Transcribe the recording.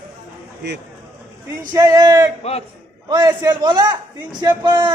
एक. 301. 5. ओय, सेल बोला. 305.